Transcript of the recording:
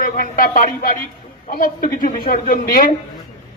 ঘন্টা পারিবারিক সমস্ত কিছু বিসর্জন দিয়ে।